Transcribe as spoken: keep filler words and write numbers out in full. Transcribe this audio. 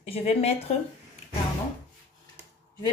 Je vais mettre, pardon, je vais